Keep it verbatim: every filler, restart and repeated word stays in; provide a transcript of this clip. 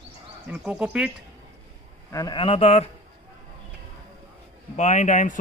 in coco peat, and another bind I am.